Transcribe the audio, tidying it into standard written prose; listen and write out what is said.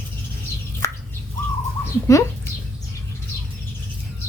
อื้อหือ